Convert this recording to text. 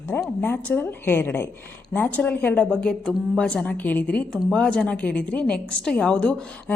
ಅಂದರೆ natural hair dye. Natural hair dye ಬಗ್ಗೆ ತುಂಬ ಜನ ಕೇಳಿದ್ರಿ, ತುಂಬ ಜನ ಕೇಳಿದ್ರಿ. ನೆಕ್ಸ್ಟ್ ಯಾವುದು?